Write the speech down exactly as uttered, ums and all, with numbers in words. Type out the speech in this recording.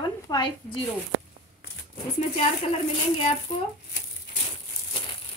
Five zero. इसमें चार colour मिलेंगे आपको।